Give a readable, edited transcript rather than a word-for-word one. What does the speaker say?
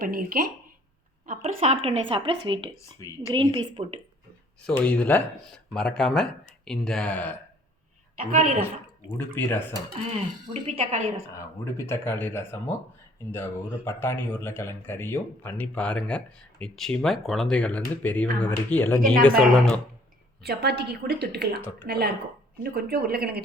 பண்ணியிருக்கேன். அப்புறம் சாப்பிட்டோன்னே சாப்பிட sweet. Sweet. Green peas போட்டு. ஸோ இதில் மறக்காமல் இந்த தக்காளி ரசம். உடுப்பி ரசம். உடுப்பி தக்காளி ரசம். உடுப்பி தக்காளி ரசமும் இந்த ஒரு பட்டாணி உருளைக்கிழங்கு கறியும் பண்ணி பாருங்கள். நிச்சயமாக குழந்தைகள்லேருந்து பெரியவங்க வரைக்கும் எல்லாம் நீங்கள் சொல்லணும். சப்பாத்திக்கு கூட தொட்டுக்கலாம், நல்லாயிருக்கும். இன்னும் கொஞ்சம் உருளைக்கிழங்கு.